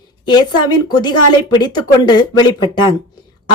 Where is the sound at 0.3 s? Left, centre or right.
Centre.